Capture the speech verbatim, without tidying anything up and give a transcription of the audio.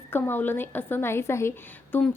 कमावलं नाही असं नाहीच आहे. तुम.